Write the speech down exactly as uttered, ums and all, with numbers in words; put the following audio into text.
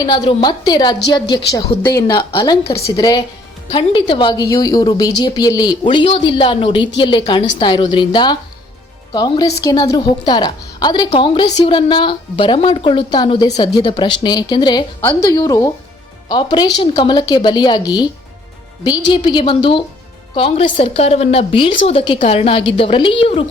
ಏನಾದರೂ ಮತ್ತೆ ರಾಜ್ಯಾಧ್ಯಕ್ಷ ಹುದ್ದೆಯನ್ನ ಅಲಂಕರಿಸಿದ್ರೆ ಖಂಡಿತವಾಗಿಯೂ ಇವರು ಬಿಜೆಪಿಯಲ್ಲಿ ಉಳಿಯೋದಿಲ್ಲ ಅನ್ನೋ ರೀತಿಯಲ್ಲೇ ಕಾಣಿಸ್ತಾ ಇರೋದ್ರಿಂದ ಕಾಂಗ್ರೆಸ್ಗೇನಾದ್ರೂ ಹೋಗ್ತಾರಾ? ಆದ್ರೆ ಕಾಂಗ್ರೆಸ್ ಇವರನ್ನ ಬರಮಾಡ್ಕೊಳ್ಳುತ್ತಾ ಅನ್ನೋದೇ ಸದ್ಯದ ಪ್ರಶ್ನೆ. ಯಾಕೆಂದ್ರೆ ಅಂದು ಇವರು ಆಪರೇಷನ್ ಕಮಲಕ್ಕೆ ಬಲಿಯಾಗಿ ಬಿಜೆಪಿಗೆ ಬಂದು ಕಾಂಗ್ರೆಸ್ ಸರ್ಕಾರವನ್ನ ಬೀಳ್ಸೋದಕ್ಕೆ ಕಾರಣ ಆಗಿದ್ದವರಲ್ಲಿ ಇವರು.